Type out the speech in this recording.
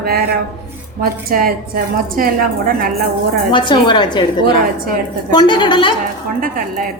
வேறு மொச்சை எல்லாம் கூட நல்லா ஊற வச்சு மொச்சை ஊற வச்சு எடுத்துக்கலாம். ஊற வச்சு எடுத்துக்கலாம். கொண்டைக்கடலை? கொண்டைக்கடலை.